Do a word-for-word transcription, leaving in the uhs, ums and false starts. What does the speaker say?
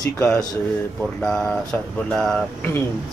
Chicas, eh, por la, por la.